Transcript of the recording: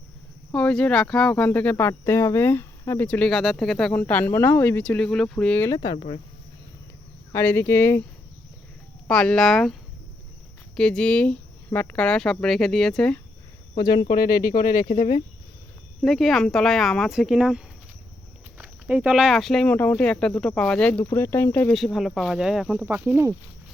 ওই যে রাখা, ওখান থেকে পারতে হবে। আর বিচুলি গাদার থেকে তো এখন টানবো না, ওই বিচুলিগুলো ফুরিয়ে গেলে তারপরে। আর এদিকে পাল্লা, কেজি, বাটকারা সব রেখে দিয়েছে, ওজন করে রেডি করে রেখে দেবে। দেখি আমতলায় আম আছে কি না। এই তলায় আসলেই মোটামুটি একটা দুটো পাওয়া যায়, দুপুরের টাইমটাই বেশি ভালো পাওয়া যায়, এখন তো পাখি নেই।